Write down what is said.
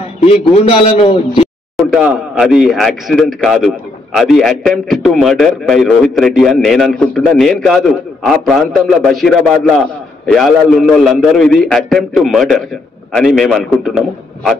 ఈ గూండాలను అది యాక్సిడెంట్ కాదు, అది attempt to murder by Rohit Reddy అని నేను అనుకుంటున్నా. నేను కాదు, ఆ ప్రాంతంలో బషీరాబాద్ లా యాలాలు ఉన్న వాళ్ళందరూ ఇది attempt to murder అని మేము అనుకుంటున్నాము.